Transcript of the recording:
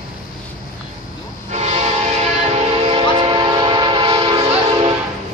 (no speech)